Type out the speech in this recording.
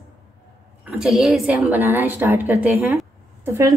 चलिए इसे हम बनाना स्टार्ट करते हैं। तो फ्रेंड्स,